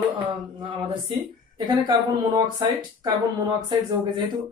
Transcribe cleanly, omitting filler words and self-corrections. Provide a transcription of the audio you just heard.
আমাদের সি। এখানে carbon monoxide, carbon monoxide যৌগে যেহেতু